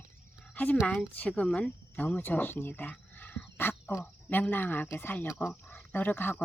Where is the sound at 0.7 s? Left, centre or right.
Centre.